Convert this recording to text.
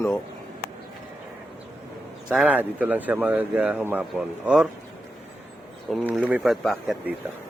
Sana dito lang siya humapon or kung lumipad paakyat dito.